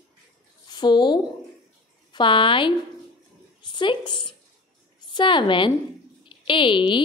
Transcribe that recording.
4, 5, 6, 7, 8.